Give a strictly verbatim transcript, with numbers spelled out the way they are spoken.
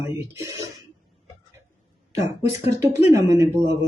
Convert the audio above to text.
Так, ось картоплина в мене була.